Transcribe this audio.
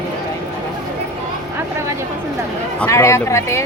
11 वाजेपासून जातो. 11 11:30 ते.